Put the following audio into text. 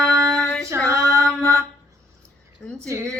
Shyama.